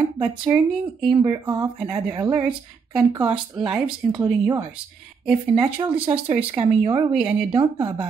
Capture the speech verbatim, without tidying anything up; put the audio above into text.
But turning Amber off and other alerts can cost lives, including yours. If a natural disaster is coming your way and you don't know about